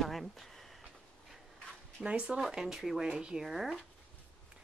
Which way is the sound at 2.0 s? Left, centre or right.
Right.